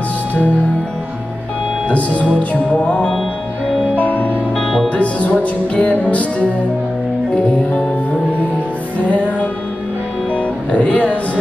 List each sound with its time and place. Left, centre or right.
1.9 s music: left
9.1 s music: left